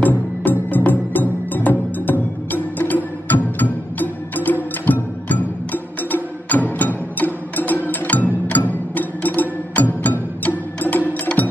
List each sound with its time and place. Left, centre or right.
0.0 s music: left
11.3 s music: centre